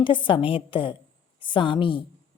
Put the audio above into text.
സമയത്ത് സ്വാമി.